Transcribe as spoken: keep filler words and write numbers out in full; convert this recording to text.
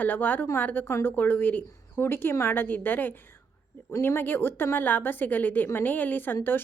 ಹಲವಾರು ಮಾರ್ಗ ಕಂಡುಕೊಳ್ಳುವಿರಿ. ಹೂಡಿಕೆ ಮಾಡಿದರೆ ನಿಮಗೆ ಉತ್ತಮ ಲಾಭ ಸಿಗಲಿದೆ. ಮನೆಯಲ್ಲಿ ಸಂತೋಷ.